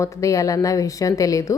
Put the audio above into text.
మూత తీయాలన్న విషయం తెలియదు.